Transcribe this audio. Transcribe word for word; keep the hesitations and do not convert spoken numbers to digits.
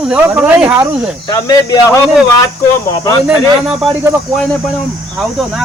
છે હો, કડવાજી સારું છે. તમે બેહો, હું વાત કહો મોભા. કોઈને ના ના પાડી કે તો કોઈને પણ આમ આવું તો ના.